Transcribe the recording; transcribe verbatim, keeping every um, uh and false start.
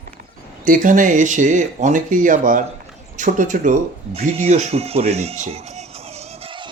এখানে এসে অনেকেই আবার ছোট ছোট ভিডিও শ্যুট করে নিচ্ছে।